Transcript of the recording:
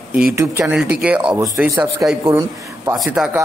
YouTube চ্যানেলটিকে অবশ্যই subscribe করুন, পাশে থাকা।